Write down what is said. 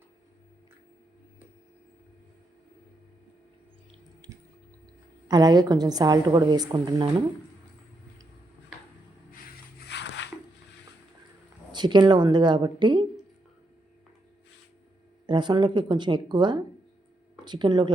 అలాగే కొంచెం సాల్ట్ కూడా వేసుకుంటున్నాను. చికెన్లో ఉంది కాబట్టి రసంలోకి కొంచెం ఎక్కువ, చికెన్లోకి.